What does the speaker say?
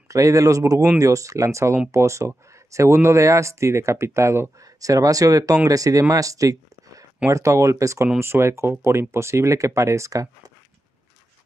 rey de los burgundios, lanzado a un pozo. Segundo de Asti, decapitado. Servacio de Tongres y de Maastricht, muerto a golpes con un sueco, por imposible que parezca.